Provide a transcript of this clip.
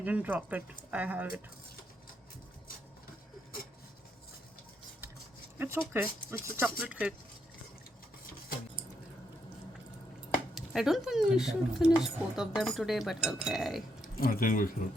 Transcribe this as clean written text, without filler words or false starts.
I didn't drop it. I have it. It's okay. It's a chocolate cake. I don't think we should finish both of them today, but okay. I think we should.